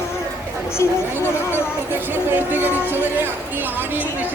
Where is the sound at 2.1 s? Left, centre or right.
Right.